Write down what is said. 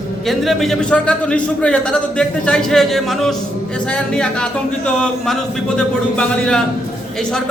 কেন্দ্রীয় বিজেপি সরকার তো নিঃসুখ রয়েছে, তারা তো দেখতে চাইছে যে মানুষ এসআইআর নিয়ে আতঙ্কিত হোক, মানুষ বিপদে পড়ুক, বাঙালিরা। এই সরকার।